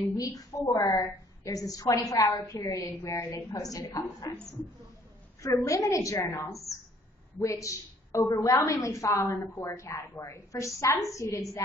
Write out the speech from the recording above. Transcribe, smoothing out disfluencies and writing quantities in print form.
In week 4, there's this 24-hour period where they posted a couple times. For limited journals, which overwhelmingly fall in the poor category, for some students